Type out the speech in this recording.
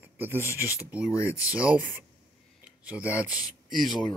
But this is just the Blu-ray itself, so that's easily